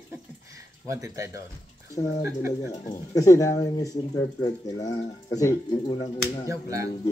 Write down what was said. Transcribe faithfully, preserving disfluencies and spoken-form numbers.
Wanted tayo doon. Sa Bulaga. Kasi na-misinterpret nila. Kasi yung unang-una, Joke lang. Media.